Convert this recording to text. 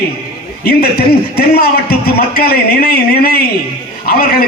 இந்த தென் மாவட்டத்து மக்களை நினை நினை அவர்களை.